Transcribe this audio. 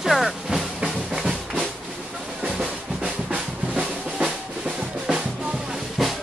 Sure.